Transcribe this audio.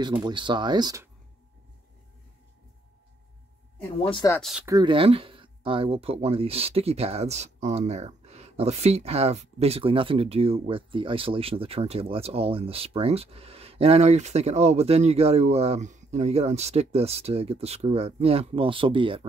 Reasonably sized. And once that's screwed in, I will put one of these sticky pads on there. Now the feet have basically nothing to do with the isolation of the turntable. That's all in the springs. And I know you're thinking, oh, but then you got to, you got to unstick this to get the screw out. Yeah, well, so be it.